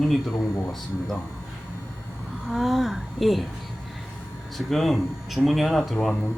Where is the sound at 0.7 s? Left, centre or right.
Centre.